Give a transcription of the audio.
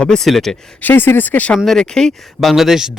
হবে সিলেটে। সেই সিরিজকে সামনে রেখেই বাংলাদেশ।